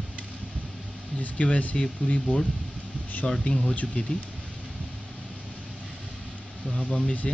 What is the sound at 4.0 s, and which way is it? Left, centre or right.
Speech, left.